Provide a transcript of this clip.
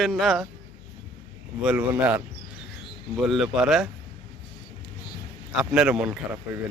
না, বলবো না আর, বললে পরে আপনারও মন খারাপ হইবে।